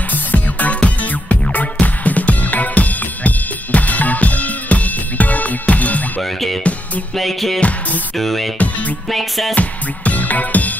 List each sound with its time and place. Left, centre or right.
0.1 s music: left
6.2 s music: centre
8.5 s music: left
9.1 s music: centre
9.6 s music: left